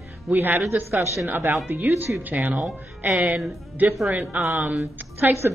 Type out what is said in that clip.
We had a discussion about the YouTube channel and different types of